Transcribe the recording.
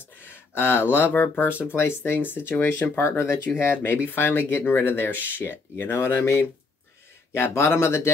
Lover, person, place, thing, situation, partner that you had, maybe finally getting rid of their shit. You know what I mean? Yeah, bottom of the deck.